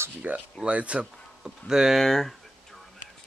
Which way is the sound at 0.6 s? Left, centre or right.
Right.